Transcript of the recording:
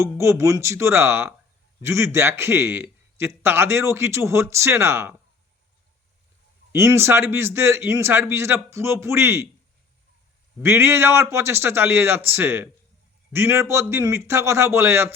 যোগ্য বঞ্চিতরা যদি দেখে যে তাদেরও কিছু হচ্ছে না, ইন সার্ভিসরা পুরোপুরি বেরিয়ে যাওয়ার প্রচেষ্টা চালিয়ে যাচ্ছে, দিনের পর দিন মিথ্যা কথা বলে যাচ্ছে।